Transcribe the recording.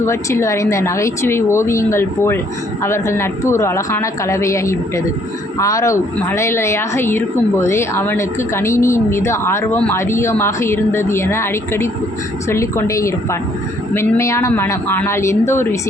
சுவற்றில் வரைந்த நகைச்சுவை ஓவியங்கள் போல் அவர்கள் நட்பு ஒரு அழகான கலவையாகிவிட்டது. ஆரவ் மழலையாக இருக்கும் போதே அவனுக்கு கணினியின் மீது ஆர்வம் அதிகமாக இருந்தது என அடிக்கடி சொல்லிக் கொண்டே இருப்பான். மென்மையான மனம். ஆனால் எந்த ஒரு.